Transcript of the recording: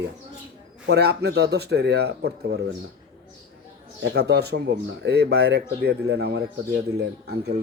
পরে আপনি তো আর 10টা এরিয়া করতে পারবেন না, একা তো আর সম্ভব না। এই বাইরে একটা দিয়ে দিলেন, আমার একটা দিয়ে দিলেন, আঙ্কেল।